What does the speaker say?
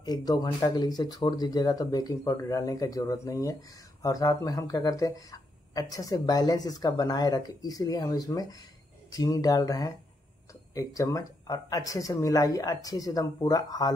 1-2 घंटा के लिए इसे छोड़ दीजिएगा तो बेकिंग पाउडर डालने का ज़रूरत नहीं है। और साथ में हम क्या करते हैं, अच्छे से बैलेंस इसका बनाए रखें, इसलिए हम इसमें चीनी डाल रहे हैं, तो 1 चम्मच। और अच्छे से मिलाइए, अच्छे से एकदम पूरा।